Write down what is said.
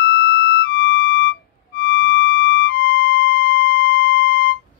(no speech)